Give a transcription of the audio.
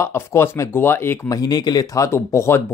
Of course मैं गोवा एक महीने के लिए था तो बहुत।